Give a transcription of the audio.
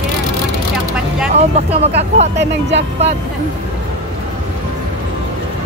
Jackpot dyan. Oh, baka makakuha tayo ng jackpot.